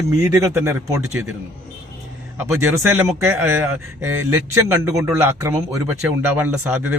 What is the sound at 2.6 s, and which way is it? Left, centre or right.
A man's voice, centre.